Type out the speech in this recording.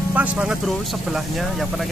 Pas banget bro, sebelahnya yang pernah.